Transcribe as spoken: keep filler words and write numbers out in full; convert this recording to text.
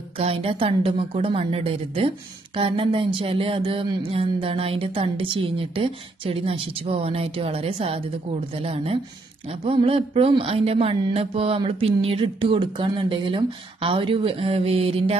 അതിന്റെ തണ്ടുമ്മ കൂടെ മണ്ണിടരുത്. കാരണം എന്താണെന്ന് വെച്ചാൽ അത് എന്താണ് അതിന്റെ തണ്ട് ചീഞ്ഞിട്ട് ചെടി നശിച്ചു പോകാനായിട്ട് വളരെ സാധ്യത കൂടുതലാണ്. അപ്പോൾ നമ്മൾ എപ്പോഴും അതിന്റെ മണ്ണ് ഇപ്പോൾ നമ്മൾ പിന്നീട് ഇട്ട് കൊടുക്കുകയാണെന്നുണ്ടെങ്കിലും ആ ഒരു വേരിന്റെ.